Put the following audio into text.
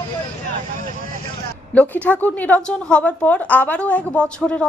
লক্ষ্মী ঠাকুর নিরঞ্জন হওয়ার পর আবারও এক বছরের।